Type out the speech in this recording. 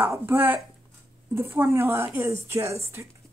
But the formula is just